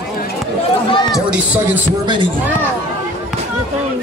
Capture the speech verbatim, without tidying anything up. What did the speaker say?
thirty seconds remaining.